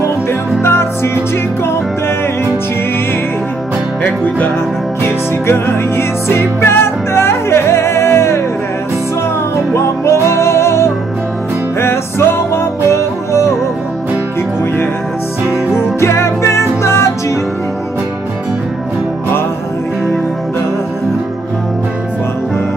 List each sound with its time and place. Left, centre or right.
0.0 s music: left
5.0 s music: left
9.8 s music: left
16.0 s music: left